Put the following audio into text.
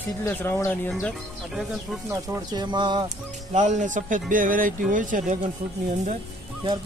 Seedless રાવણાની અંદર. આ dragon ફ્રૂટના છોડ છે, એમાં લાલ ને સફેદ બે વેરાયટી હોય છે ડ્રેગન ફ્રૂટની અંદર. ત્યાર